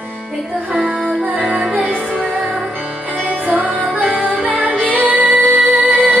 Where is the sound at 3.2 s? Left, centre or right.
Right.